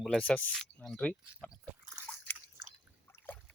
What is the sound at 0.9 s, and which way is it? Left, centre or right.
Speech, centre.